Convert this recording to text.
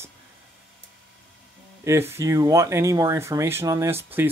If you want any more information on this, please